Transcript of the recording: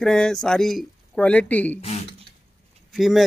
रहे हैं सारी क्वालिटी फीमेल।